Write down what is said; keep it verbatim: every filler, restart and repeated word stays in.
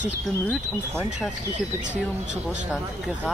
Sich bemüht um freundschaftliche Beziehungen zu Russland.